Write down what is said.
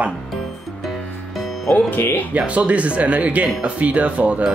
Okay. Yeah, so this is, and again, a feeder for the